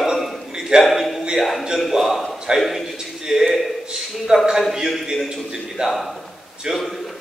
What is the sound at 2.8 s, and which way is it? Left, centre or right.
A man's voice, centre.